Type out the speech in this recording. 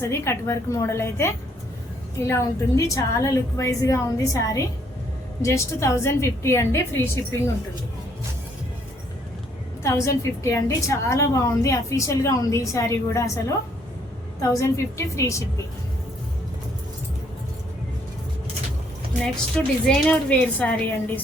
అది cut work model అయితే ఇలా ఉంటుంది. చాలా లుక్ వైజ్గా ఉంది శారీ. జస్ట్ 1050 అండి, ఫ్రీ షిప్పింగ్ ఉంటుంది. 1050 అండి. చాలా బాగుంది, అఫీషియల్గా ఉంది ఈ శారీ కూడా అసలు. 1050, free shipping. Next designer wear sari అండి.